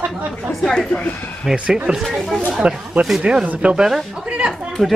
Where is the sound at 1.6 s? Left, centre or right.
Centre.